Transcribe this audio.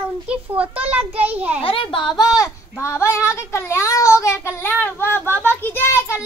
उनकी फोटो लग गई है। अरे बाबा, बाबा यहाँ के कल्याण हो गया, कल्याण। वाह, बाबा की जय।